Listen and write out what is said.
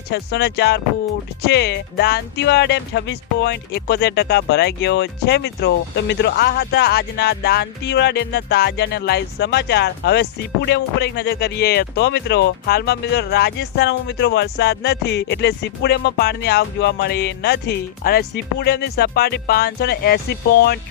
604 ફૂટ છે. દાંતીવાડા ડેમ 26.71% ભરાઈ ગયો છે મિત્રો. તો મિત્રો, આ હતા આજના દાંતીવાડા ડેમના તાજા અને લાઈવ સમાચાર. હવે સીપુ ડેમ ઉપર એક નજર કરીએ તો મિત્રો, હાલમાં મિત્રો રાજસ્થાનમાં મિત્રો વરસાદ નથી, એટલે સીપુ ડેમમાં પાણીની આવક જોવા મળી નથી અને સીપુ ડેમની સપાટી 580.